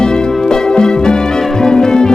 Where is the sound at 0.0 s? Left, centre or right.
Centre.